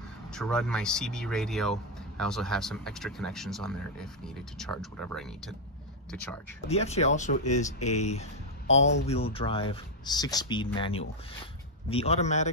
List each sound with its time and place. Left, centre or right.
0.3 s speech: centre
6.7 s speech: centre